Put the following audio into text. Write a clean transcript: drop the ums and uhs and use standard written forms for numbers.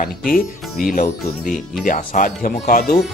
వీలవుతుంది. ఇది అసాధ్యము కాదు.